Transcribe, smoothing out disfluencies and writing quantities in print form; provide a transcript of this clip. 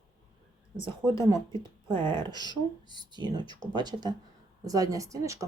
Заходимо під першу стіночку. Бачите, задня стіночка.